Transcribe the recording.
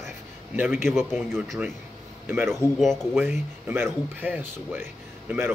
Never give up on your dream. No matter who walk away, no matter who pass away, no matter